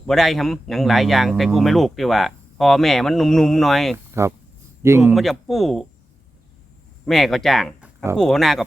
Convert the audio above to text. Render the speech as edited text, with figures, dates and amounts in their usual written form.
บ่ได้ครับอย่างหลายอย่างแต่กูไม่ลูกที่ว่าพอแม่มันหนุ่มๆหน่อย ครับ ยิ่ง ลูกมันจะปู้ แม่ก็จ้าง ครับ ปู้หัวหน้าก็